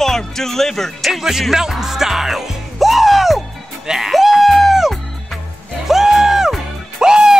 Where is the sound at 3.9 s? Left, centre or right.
Centre.